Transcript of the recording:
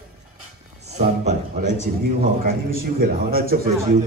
三拜，吼来一香吼，共香收起来吼，咱足济收。